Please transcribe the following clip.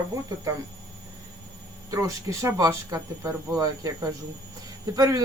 Роботу там трошки шабашка тепер була, як я кажу. Тепер він.